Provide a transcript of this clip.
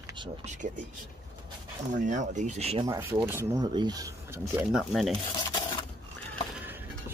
So just get these. I'm running out of these this year. I might have to order some more of these because I'm getting that many.